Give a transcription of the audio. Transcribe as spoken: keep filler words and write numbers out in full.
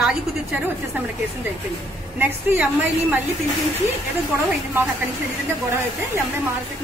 రాజీ కుదిర్చారు, వచ్చేసాం, కేసు అయిపోయింది. నెక్స్ట్ ఈ అమ్మాయిని మళ్ళీ పిలిపించి ఏదో గొడవ అయింది, మాకు అక్కడి నుంచి తెలియదంటే గొడవ అయితే ఈ అమ్మాయి మానసిక.